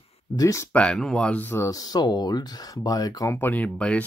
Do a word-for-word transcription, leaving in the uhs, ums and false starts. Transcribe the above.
This pen was uh, sold by a company based